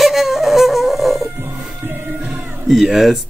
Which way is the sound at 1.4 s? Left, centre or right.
Right.